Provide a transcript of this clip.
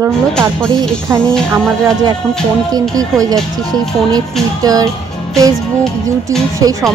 হলো। তারপরেই এখানে আমরা যে এখন ফোন কেন্দ্রিক হয়ে যাচ্ছি, সেই ফোনে টুইটার, ফেসবুক, ইউটিউব সেই।